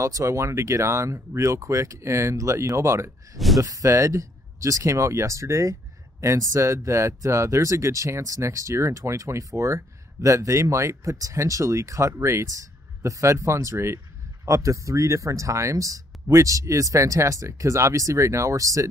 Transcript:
So I wanted to get on real quick and let you know about it. The Fed just came out yesterday and said that there's a good chance next year in 2024 that they might potentially cut rates, the Fed funds rate, up to 3 different times, which is fantastic because obviously right now we're sitting